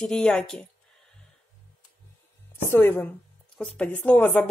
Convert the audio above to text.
Терияки. Соевым. Господи, слово забыла.